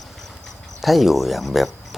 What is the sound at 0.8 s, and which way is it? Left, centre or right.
Speech, centre.